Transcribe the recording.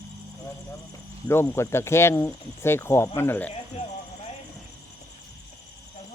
ด้มก็ตะแคงใส่ขอบมันนั่นแหละ